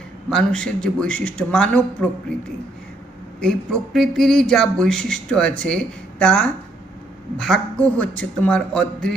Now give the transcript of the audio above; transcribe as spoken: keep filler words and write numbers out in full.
মানুষের যে বৈশিষ্ট্য, মানব প্রকৃতি, এই প্রকৃতিরই যা বৈশিষ্ট্য আছে তা ভাগ্য হচ্ছে তোমার অদৃশ্য।